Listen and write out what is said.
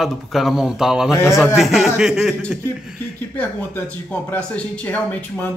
Pro cara montar lá na casa dele. Tem gente que pergunta antes de comprar se a gente realmente manda.